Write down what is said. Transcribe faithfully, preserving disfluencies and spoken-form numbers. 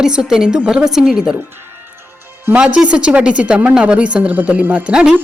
ಹರಿಸುತ್ತೇನೆಂದು ಭರವಸೆ ನೀಡಿದರು. ಮಾಜಿ ಸಚಿವ ಡಿಸಿ ತಮ್ಮಣ್ಣ ಅವರು ಈ ಸಂದರ್ಭದಲ್ಲಿ ಮಾತನಾಡಿ.